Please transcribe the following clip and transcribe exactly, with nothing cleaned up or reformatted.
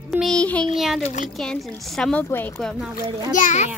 Me hanging out the weekends and summer break. Well, not really. I have Yes.